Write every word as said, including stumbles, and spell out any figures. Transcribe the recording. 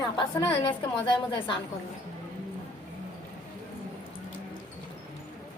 না পাচ্ছে না, আজকে মজায় মজায় স্নান করবো।